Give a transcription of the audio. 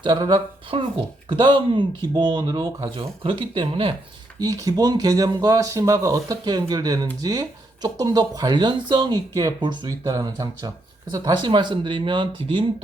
짜라락 풀고 그 다음 기본으로 가죠. 그렇기 때문에 이 기본 개념과 심화가 어떻게 연결되는지 조금 더 관련성 있게 볼 수 있다는 장점. 그래서 다시 말씀드리면 디딤.